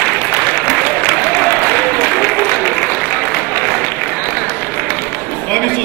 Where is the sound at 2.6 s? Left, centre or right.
Centre.